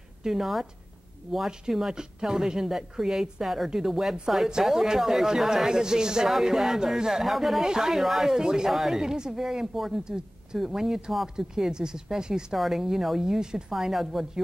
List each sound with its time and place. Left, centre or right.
0.2 s speech: centre
7.2 s speech: centre
7.6 s speech: centre
8.4 s speech: centre
8.6 s speech: centre
10.0 s speech: centre
12.5 s speech: centre
13.7 s speech: centre